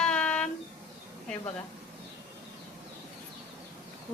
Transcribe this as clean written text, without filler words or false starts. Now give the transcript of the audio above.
हे बघा.